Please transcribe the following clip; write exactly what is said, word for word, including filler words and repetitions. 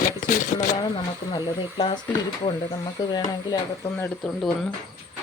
തിളപ്പിച്ച് കിട്ടുന്നതാണ് നമുക്ക് നല്ലത്. ഈ ഫ്ലാസ്കിൽ ഇരിപ്പുണ്ട്, നമുക്ക് വേണമെങ്കിൽ അകത്തുനിന്ന് എടുത്തുകൊണ്ട് വന്ന്.